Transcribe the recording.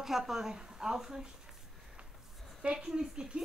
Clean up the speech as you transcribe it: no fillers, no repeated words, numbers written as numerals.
Körper aufrecht. Becken ist gekippt.